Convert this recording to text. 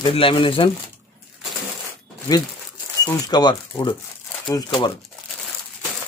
With lamination, with shoes cover, hood shoes cover.